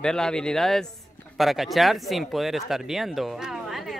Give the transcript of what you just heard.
Ver las habilidades para cachar sin poder estar viendo.